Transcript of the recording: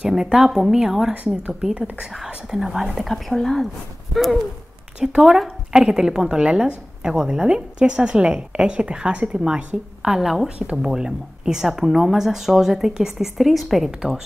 Και μετά από μία ώρα συνειδητοποιείτε ότι ξεχάσατε να βάλετε κάποιο λάδι. Και τώρα έρχεται λοιπόν το Λέλας, εγώ δηλαδή, και σας λέει: έχετε χάσει τη μάχη, αλλά όχι τον πόλεμο. Η σαπουνόμαζα σώζεται και στις τρεις περιπτώσεις.